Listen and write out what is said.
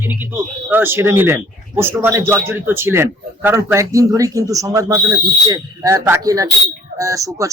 তিনি কিন্তু সেরে নিলেন, প্রশ্নবাণে জর্জরিত ছিলেন, কারণ কয়েকদিন ধরেই কিন্তু সংবাদ মাধ্যমে ঘুরছে তাকে নাকি শোকজ।